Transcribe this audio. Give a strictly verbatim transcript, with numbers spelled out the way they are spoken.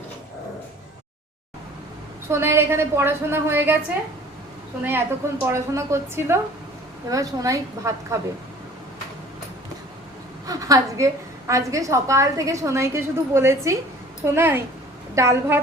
সোনাইয়ের এখানে পড়াশোনা হয়ে গেছে। সোনাই এতক্ষণ পড়াশোনা করছিল, এবার সোনাই ভাত খাবে। আজকে আজকে সকাল থেকে সোনাইকে শুধু বলেছি, সোনাই ডাল ভাত।